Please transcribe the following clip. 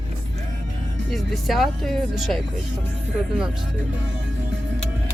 І з 10 до ще якоїсь там, до 11.